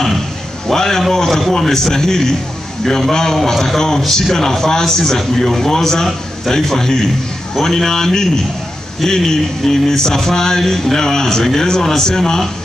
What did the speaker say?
Wale ambao watakuwa wamestahili ndio ambao watakaoshika nafasi za kuliongoza taifa hili. Kwa ninaamini hii ni safari inayoanza. Waingereza wanasema.